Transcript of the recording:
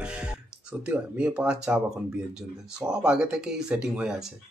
সত্যি মেয়ে পাওয়ার চাপ এখন বিয়ের জন্য, সব আগে থেকেই সেটিং হয়ে আছে।